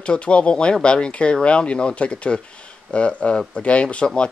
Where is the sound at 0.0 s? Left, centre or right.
Left.